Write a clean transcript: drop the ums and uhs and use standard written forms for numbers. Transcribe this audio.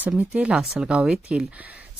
समिती लासलगाव येथील.